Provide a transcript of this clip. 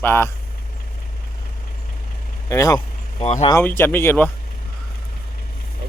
ปลา ไหนเฮาอ๋อทางเฮามีจัดไม่เกิดวะ